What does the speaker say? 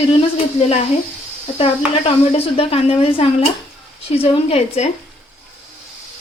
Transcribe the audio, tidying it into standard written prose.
चिरूनच घेतलेला आहे. आता आपल्याला टोमॅटोसुद्धा कांद्यामध्ये चांगला शिजवून घ्यायचा आहे.